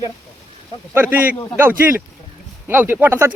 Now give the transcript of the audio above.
प्रतीक गावचील गावची पोटात.